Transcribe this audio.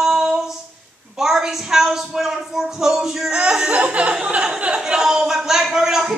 Dolls. Barbie's house went on foreclosure. You know, my black Barbie doll.